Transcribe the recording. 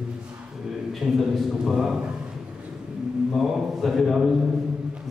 księdza biskupa, no, zawierały